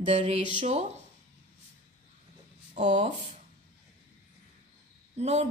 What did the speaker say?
The ratio of no